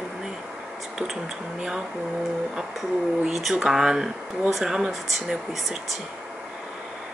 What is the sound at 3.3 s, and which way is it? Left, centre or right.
Speech, centre.